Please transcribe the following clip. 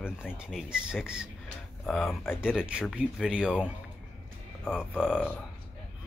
1986. I did a tribute video of